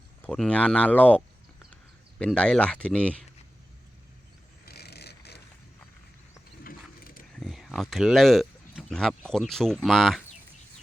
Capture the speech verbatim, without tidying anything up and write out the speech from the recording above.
ผลงานนาลอก เป็นไดล่ะทีนี้ เอาเทรลเลอร์นะครับขนสูบมา